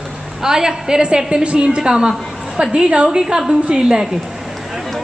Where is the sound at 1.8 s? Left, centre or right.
Centre.